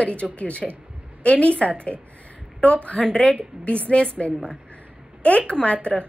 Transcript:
કરી ચૂક્યું છે. એની સાથે ટોપ 100 બિઝનેસમેનમાં એકમાત્ર.